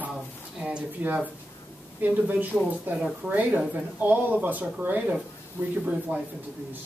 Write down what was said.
And if you have individuals that are creative, and all of us are creative, we can breathe life into these.